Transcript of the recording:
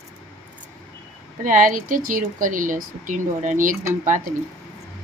આપણે આ રીતે જીરું કરી લેશું ટીંડોળાની એકદમ પાતળી.